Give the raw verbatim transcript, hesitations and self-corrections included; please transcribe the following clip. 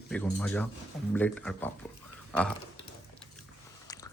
বেগুন ভাজা, অমলেট আর পাঁপড়। আহা।